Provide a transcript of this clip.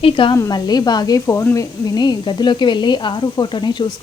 ఇక మళ్ళీ బాగి ఫోన్ విని గదిలోకి వెళ్ళి ఆరు ఫోటోని.